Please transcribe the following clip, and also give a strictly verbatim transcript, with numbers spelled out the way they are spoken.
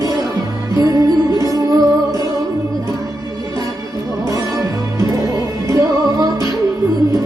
그 누구도 아리랑도 옥교.